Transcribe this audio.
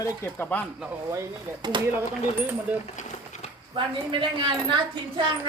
ไม่ได้เก็บกลับบ้านเราเอาไว้นี่แหละพรุ่งนี้เราก็ต้องได้รื้อเหมือนเดิม วันนี้ไม่ได้งานเลยนะทีมช่างนะ